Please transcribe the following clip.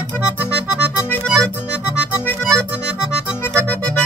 (no speech)